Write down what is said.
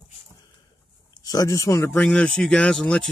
So I just wanted to bring those to you guys and let you